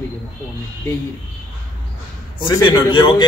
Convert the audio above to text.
Emirimu on daily. Si bino.